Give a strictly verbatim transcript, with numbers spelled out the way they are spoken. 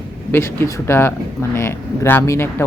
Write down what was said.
বেশ কিছুটা মানে গ্রামীণ একটা।